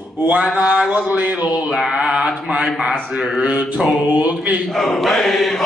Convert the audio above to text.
When I was a little lad, my mother told me, Away.